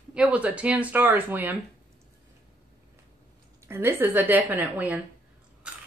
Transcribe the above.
It was a 10 stars win. And this is a definite win.